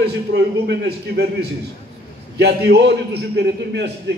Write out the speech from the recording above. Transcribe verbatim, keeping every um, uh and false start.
Οι προηγούμενες κυβερνήσεις. Γιατί όλοι τους υπηρετούν μια συγκεκριμένη.